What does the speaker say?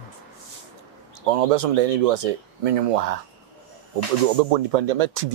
Ɔno ɔbɛsom da ne bi wɔ sɛ me nnwom wɔ ha. Ɔbɛbɔ nipa no mɛte bi.